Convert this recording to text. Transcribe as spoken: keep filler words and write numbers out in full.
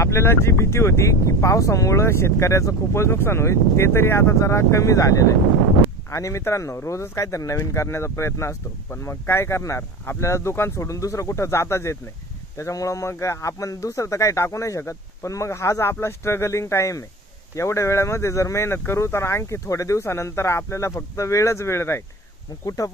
आपल्याला जी भीती होती की पावसामुळं शेतकऱ्याचं खूपच नुकसान होईल, ते तरी आता जरा कमी झालेलं आहे. आणि मित्रांनो, रोजच काहीतरी नवीन करण्याचा प्रयत्न असतो, पण मग काय करणार, आपल्याला दुकान सोडून दुसरं कुठं जाताच येत नाही. त्याच्यामुळं मग आपण दुसरं तर काही टाकू नाही शकत. पण मग हा जो आपला स्ट्रगलिंग टाइम आहे, एवढ्या वेळामध्ये जर मेहनत करू तर आणखी थोड्या दिवसानंतर आपल्याला फक्त वेळच वेळ राहील. मग कुठं.